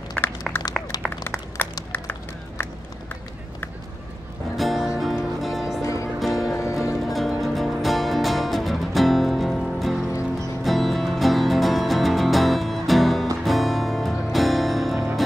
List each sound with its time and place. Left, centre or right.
0.2 s a sound: left
0.9 s a sound: left
1.9 s run: left
4.6 s music: centre
5.8 s music: left
6.1 s music: centre
6.5 s music: left
7.1 s music: centre